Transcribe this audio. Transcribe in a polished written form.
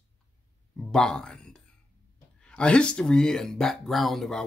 Bond. A history and background of our